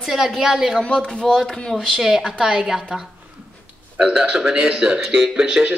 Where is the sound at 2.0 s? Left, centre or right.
Centre.